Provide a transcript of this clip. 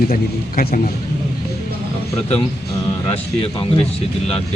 आलेली, काय सांगणार? प्रथम राष्ट्रीय काँग्रेसचे जिल्हाध्यक्ष.